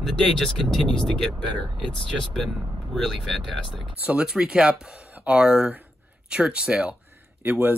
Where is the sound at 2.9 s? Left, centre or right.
Centre.